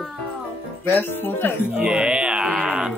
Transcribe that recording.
Best photo shoot. Yeah.